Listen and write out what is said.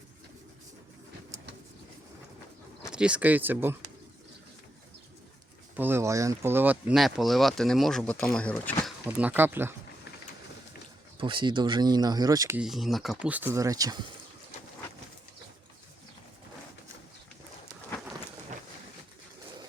Тріскаються, бо поливаю. Не поливати не можу, бо там огірочок. Одна капля по всій довжині на огірочки і на капусту, до речі.